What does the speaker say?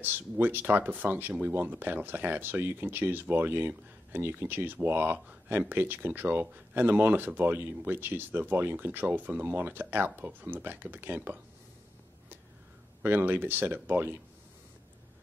Which type of function we want the pedal to have. So you can choose volume, and you can choose wah and pitch control, and the monitor volume, which is the volume control from the monitor output from the back of the Kemper. We're going to leave it set at volume.